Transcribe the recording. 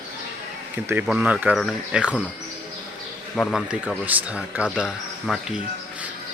কিন্তু এই বন্যার কারণে এখনও মর্মান্তিক অবস্থা, কাদা মাটি।